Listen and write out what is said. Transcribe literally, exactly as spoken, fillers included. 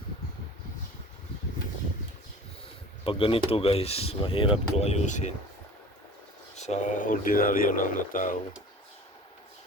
Pag ganito guys, mahirap to ayusin sa ordinaryo lang na tao.